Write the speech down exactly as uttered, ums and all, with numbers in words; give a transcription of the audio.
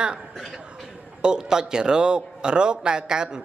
ឧតច្ចរោគ រោគដែលកើត